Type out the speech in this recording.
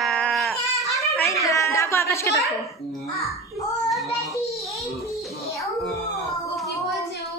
ডাকো আকাশকে, ডাকো। কি বলছে?